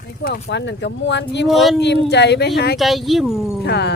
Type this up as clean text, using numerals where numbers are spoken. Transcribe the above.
ในความฝันนั่นก็ม่วน อิ่มอกอิ่มใจไปหา อิ่มใจยิ้ม ค่ะ